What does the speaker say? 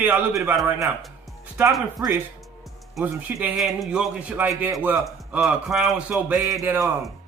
You a little bit about it right now. Stop and frisk was some shit they had in New York and shit like that. Well, crime was so bad that